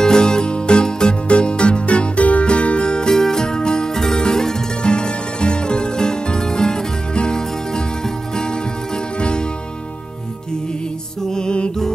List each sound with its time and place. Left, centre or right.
0.0 s music: left
1.3 s music: left
3.1 s music: centre
4.8 s music: left
11.2 s music: left